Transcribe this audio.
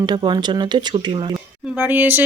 3:55-তে ছুটি মা। বাড়ি এসে।